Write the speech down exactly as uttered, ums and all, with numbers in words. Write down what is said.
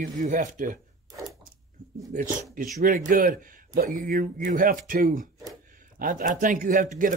You, you have to, it's, it's really good, but you, you, you have to, I, I think you have to get a